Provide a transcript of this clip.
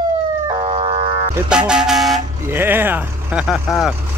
Hit the horn. Yeah.